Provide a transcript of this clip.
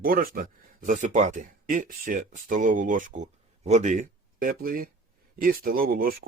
Борошна засипати і ще столову ложку води теплої і столову ложку.